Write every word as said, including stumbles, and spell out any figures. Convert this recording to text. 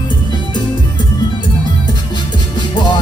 พอ